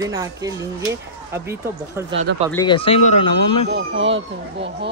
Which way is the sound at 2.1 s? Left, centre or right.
Right.